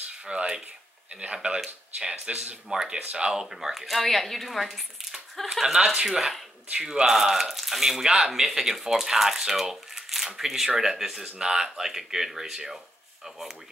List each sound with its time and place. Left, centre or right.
0.3 s speech: right